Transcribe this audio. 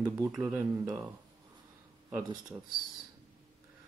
The bootloader and other stuffs.